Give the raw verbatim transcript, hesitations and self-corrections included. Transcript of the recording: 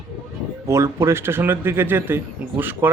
বোলপুর স্টেশনের দিকে যেতে গুসকরা।